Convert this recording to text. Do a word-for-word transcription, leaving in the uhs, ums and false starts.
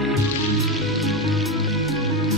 (no speech)